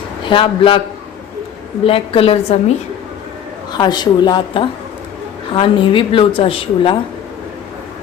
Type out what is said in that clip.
ह्या ब्लॅक कलरचा मी हा शिवला. आता हा नेव्ही ब्लूचा शिवला.